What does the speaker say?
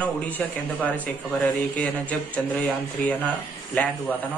उड़ीसा केंद्रपारा से खबर आ रही है कि है ना जब चंद्रयान 3 है ना लैंड हुआ था ना।